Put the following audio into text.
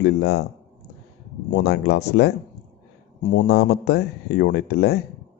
മൂന്നാം ക്ലാസ്സിലെ മൂന്നാമത്തെ യൂണിറ്റിലെ.